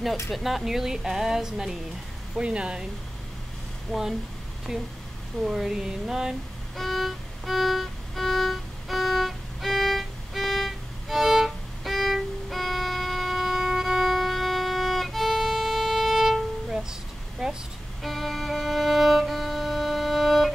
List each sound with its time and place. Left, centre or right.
0.3 s speech: centre
2.3 s speech: right
3.9 s speech: centre
6.8 s violin: centre
17.4 s vehicle: centre
18.0 s music: centre